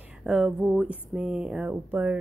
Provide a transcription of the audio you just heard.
वो इसमें ऊपर।